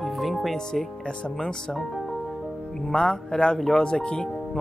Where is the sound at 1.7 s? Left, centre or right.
Centre.